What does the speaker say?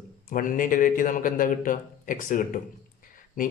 വണ്ണിനെ integrate ചെയ്ത് നമുക്ക് എന്താ കിട്ടുക? എക്സ് കിട്ടും. ഇനി.